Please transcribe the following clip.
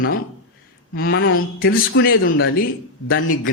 మనం తెలుసుకునేది ఉండాలి, దాన్ని.